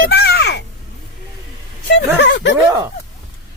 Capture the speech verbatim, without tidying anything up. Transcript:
출발! 뭐야?